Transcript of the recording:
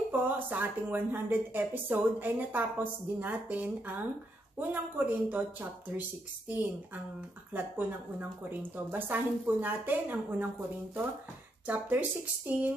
Po, sa ating 100 episode ay natapos din natin ang Unang Korinto chapter 16, ang aklat po ng Unang Korinto. Basahin po natin ang Unang Korinto chapter 16.